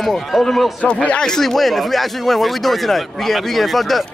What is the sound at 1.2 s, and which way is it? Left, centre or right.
Speech, centre.